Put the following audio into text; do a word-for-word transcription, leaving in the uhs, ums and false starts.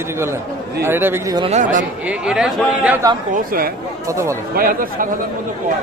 বিক্রি করলেন, আর এটা বিক্রি হলো না? দাম এটাই এটাও দাম কমছে। কত বলে? ছয় হাজার সাত হাজার মতো কয়।